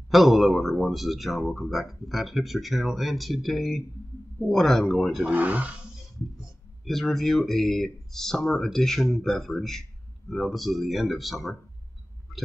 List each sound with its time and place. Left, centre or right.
0.1 s speech: centre
5.2 s speech: centre
6.8 s speech: centre